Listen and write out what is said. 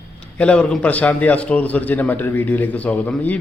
എല്ലാവർക്കും പ്രശാന്തി ആസ്ട്രോ റിസർച്ചിന്റെ മറ്റൊരു വീഡിയോയിലേക്ക് സ്വാഗതം. ഈ